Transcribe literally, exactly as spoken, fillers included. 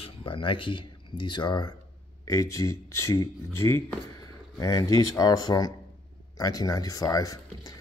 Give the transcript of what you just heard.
By Nike. These are A G C G, and these are from nineteen ninety-five.